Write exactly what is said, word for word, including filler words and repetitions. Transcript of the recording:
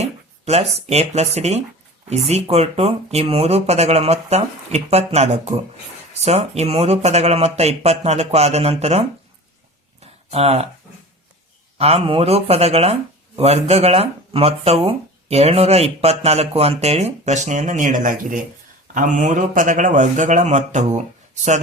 Plus A plus D is equal to ಈ ಮೂರು ಪದಗಳ ಮೊತ್ತ ಇಪ್ಪತ್ನಾಲ್ಕು. ಸೊ ಈ ಮೂರು ಪದಗಳ ಮೊತ್ತ ಇಪ್ಪತ್ನಾಲ್ಕು ಆದ ನಂತರ ಆ, ಆ ಮೂರು ಪದಗಳ ವರ್ಗಗಳ ಮೊತ್ತವು ಎರಡ್ನೂರ ಇಪ್ಪತ್ನಾಲ್ಕು ಅಂತೇಳಿ ಪ್ರಶ್ನೆಯನ್ನು ನೀಡಲಾಗಿದೆ. ಆ ಮೂರು ಪದಗಳ ವರ್ಗಗಳ ಮೊತ್ತವು. ಸೊ.